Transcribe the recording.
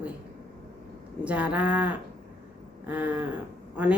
Jara onek.